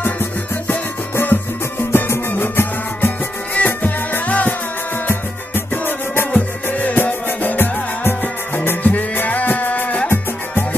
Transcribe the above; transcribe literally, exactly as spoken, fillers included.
A gente fosse no mesmo lugar. Esperar tudo por você abandonar. Um dia.